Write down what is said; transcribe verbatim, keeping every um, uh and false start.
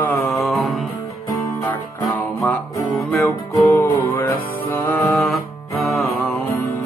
Acalma o meu coração.